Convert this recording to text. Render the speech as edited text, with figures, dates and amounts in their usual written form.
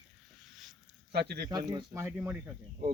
સાચી ટ્રીટમેન્ટ સાચી માહિતી મળી શકે.